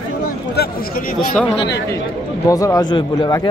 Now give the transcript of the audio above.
Do'stlar, mana bozor ajoyib bo'lyapti. Aka.